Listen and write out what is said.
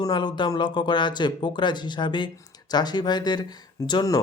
আলুর দাম লক্ষ্য করা যাচ্ছে। পোখরাজ হিসাবে চাষি ভাইদের জন্য।